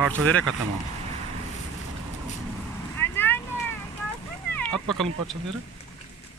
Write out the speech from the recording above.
Parçalayarak at ama. Anneanne gelsene. At bakalım parçalayarak.